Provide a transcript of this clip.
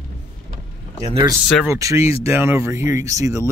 And there's several trees down over here. You can see the